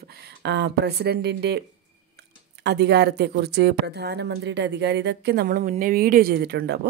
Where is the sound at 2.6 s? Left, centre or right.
Right.